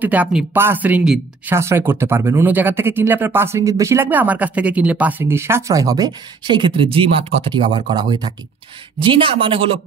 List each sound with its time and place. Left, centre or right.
0.0 s speech: centre